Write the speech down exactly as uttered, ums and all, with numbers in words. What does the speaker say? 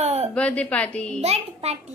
Birthday party. Birthday party.